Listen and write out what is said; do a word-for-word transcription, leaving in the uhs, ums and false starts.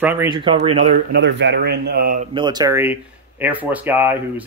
Front Range Recovery, another another veteran uh, military Air Force guy who's